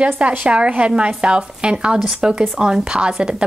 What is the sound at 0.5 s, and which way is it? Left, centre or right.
A woman's voice, right.